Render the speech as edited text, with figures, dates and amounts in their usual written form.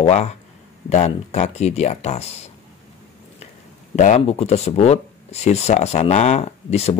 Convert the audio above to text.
Bawah dan kaki di atas. Dalam buku tersebut, Sirsa Asana disebut.